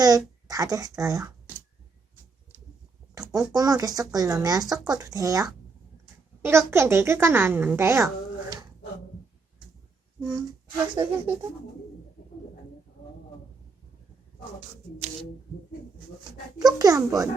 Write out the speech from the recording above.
다 됐어요. 더 꼼꼼하게 섞으려면 섞어도 돼요. 이렇게 4개가 나왔는데요. 이렇게 한번.